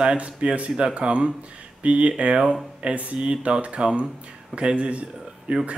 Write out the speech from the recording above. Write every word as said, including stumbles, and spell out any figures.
B L C dot com, B L S E dot com. Okay, this, you can.